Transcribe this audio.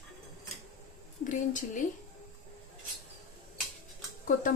green chilli, ಕೊತ್ತಂಬರಿ.